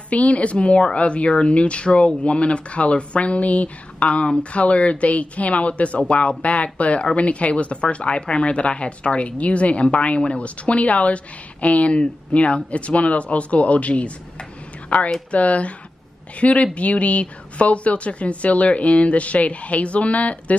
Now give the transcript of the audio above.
Caffeine is more of your neutral woman of color friendly color. They came out with this a while back, but Urban Decay was the first eye primer that I had started using and buying when it was $20. And you know, it's one of those old school OGs. All right, the Huda Beauty Faux Filter Concealer in the shade Hazelnut.